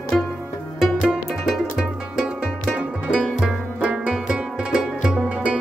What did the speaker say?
(no speech)